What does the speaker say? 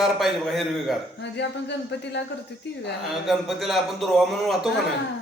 पाहिजे बघा, हिरवीगार. म्हणजे आपण गणपतीला करतो ती का? गणपतीला आपण दुर्वा म्हणून वाहतो का नाही?